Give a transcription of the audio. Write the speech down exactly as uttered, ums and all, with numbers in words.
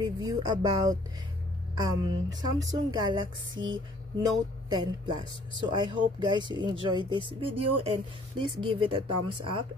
Review about um, Samsung Galaxy Note ten Plus. So I hope guys you enjoyed this video, and please give it a thumbs up.